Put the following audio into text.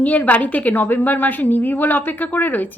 এর বাড়ি থেকে নভেম্বর মাসে নিবি বলে অপেক্ষা করে রয়েছি।